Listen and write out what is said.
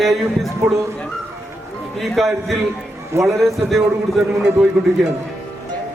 AUP school ഈ കാര്യത്തിൽ വളരെ ശ്രദ്ധയോടുകൂടി തന്നെ മുന്നോട്ട് പോയിക്കൊണ്ടിരിക്കുകയാണ്.